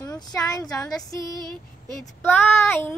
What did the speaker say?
Shines on the sea, it's blind.